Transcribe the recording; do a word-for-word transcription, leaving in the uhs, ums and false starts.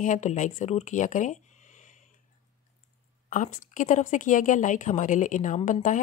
हैं तो लाइक ज़रूर किया करें। आपकी तरफ से किया गया लाइक हमारे लिए इनाम बनता है।